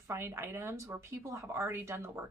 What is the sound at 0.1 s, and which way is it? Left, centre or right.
Speech, right.